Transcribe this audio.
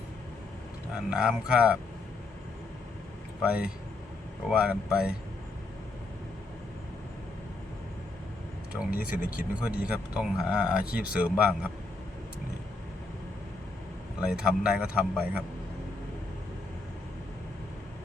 ค่าน้ำค่า ไฟ ก็ว่ากันไป ช่วงนี้เศรษฐกิจไม่ค่อยดีครับ ต้องหาอาชีพเสริมบ้างครับ นี่ อะไรทำได้ก็ทำไปครับ